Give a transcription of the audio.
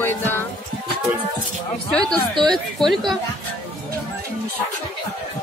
Да. Прикольно. И все это стоит сколько?